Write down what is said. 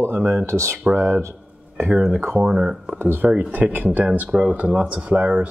Amount of spread here in the corner, but there's very thick condensed growth and lots of flowers.